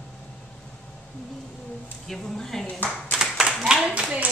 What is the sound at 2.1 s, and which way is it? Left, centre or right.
Speech, centre.